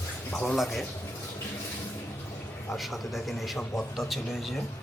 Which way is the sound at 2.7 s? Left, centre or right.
Centre.